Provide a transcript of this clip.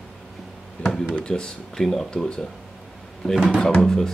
Yeah, we will just clean afterwards. Let me cover first.